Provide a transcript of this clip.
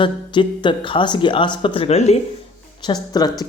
ಸುಸಜ್ಜಿತ ಖಾಸಗಿ ಆಸ್ಪತ್ರೆಗಳಲ್ಲಿ.